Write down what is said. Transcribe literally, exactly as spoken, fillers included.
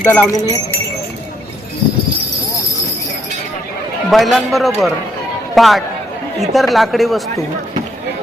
लावलेले आहेत. बैलांबरोबर पाट, इतर लाकडी वस्तू.